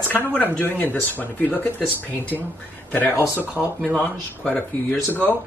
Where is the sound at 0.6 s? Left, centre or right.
Left.